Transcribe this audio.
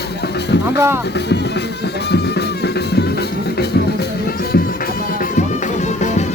আমরা।